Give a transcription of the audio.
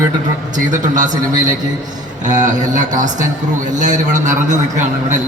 ചെയ്തിട്ടുണ്ട് ആ സിനിമയിലേക്ക്. എല്ലാ cast and crew എല്ലാവരും ഇവിടെ നിറഞ്ഞു നിൽക്കുകയാണ് ഇവിടെ.